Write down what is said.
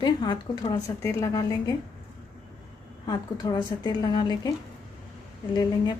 पे हाथ को थोड़ा सा तेल लगा लेंगे। हाथ को थोड़ा सा तेल लगा लेके ले लेंगे।